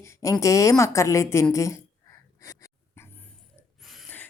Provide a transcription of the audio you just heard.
ఇంకేం అక్కర్లేదు దీనికి.